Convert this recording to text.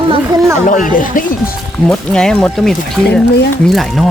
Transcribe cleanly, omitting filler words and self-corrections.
มาขึ้นหน่อ อร่อยเลย มดไงมดก็มีทุกที่ เต็มเลยอะ มีหลายหน่อ